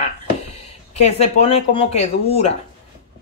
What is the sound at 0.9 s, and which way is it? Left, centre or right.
Speech, left.